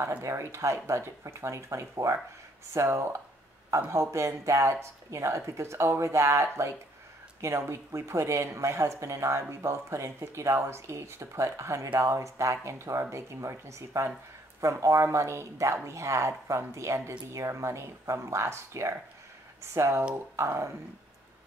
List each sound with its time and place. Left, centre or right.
0.2 s speech: right